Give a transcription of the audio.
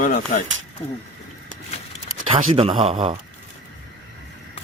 ঠাসি তো না, হ্যাঁ হ্যাঁ।